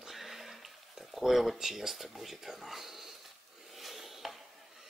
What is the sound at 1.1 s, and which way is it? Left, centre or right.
Speech, centre.